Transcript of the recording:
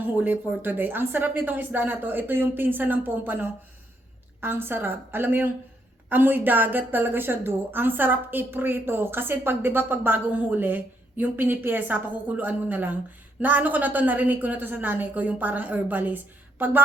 Huli for today. Ang sarap nitong isda na to. Ito yung pinsan ng pompano. Ang sarap. Alam mo yung amoy dagat talaga siya do. Ang sarap iprito. Kasi pag, 'di ba, pag bagong huli, yung pinipiyesa, pakukuluan mo na lang. Na ano ko na to, narinig ko na to sa nanay ko, yung parang herbalist. Pag